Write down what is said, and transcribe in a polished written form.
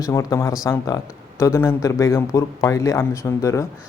समर्थ महाराज सांगतात, तदनंतर बेगमपूर पाहिले आम्ही सुंदर.